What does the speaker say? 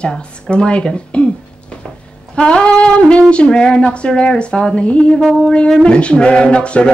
Deas. Go raibh maith agat. Tá m'intinn réir nach sa réir is fad na hoíche mhór M'intinn réir nach sa.